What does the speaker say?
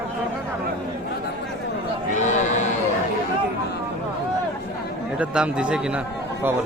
এটার দাম দিছে কিনা খবর।